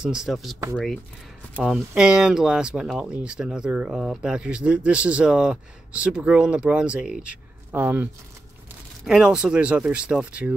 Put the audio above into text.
And stuff is great. And last but not least, another back issue. This is Supergirl in the Bronze Age. And also there's other stuff too.